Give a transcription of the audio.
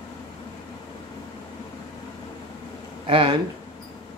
And